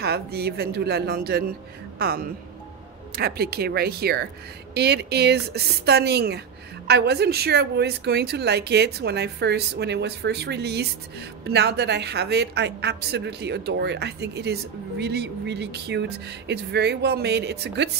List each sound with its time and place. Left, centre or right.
0.0 s speech: right